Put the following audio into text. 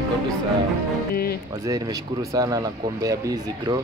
Iko tu sawa. Wazee, nimeshukuru sana na kuombea busy grow.